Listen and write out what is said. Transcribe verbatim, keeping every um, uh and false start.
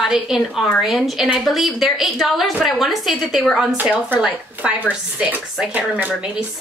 Got it in orange, and I believe they're eight dollars, but I want to say that they were on sale for like five or six. I can't remember, maybe.